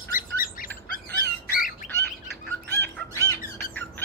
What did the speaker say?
(no speech)